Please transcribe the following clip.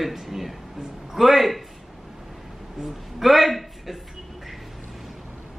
Yeah. It's good. It's good. It's